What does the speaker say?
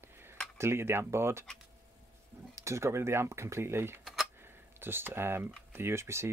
Deleted the amp board. Just got rid of the amp completely. Just the USB-C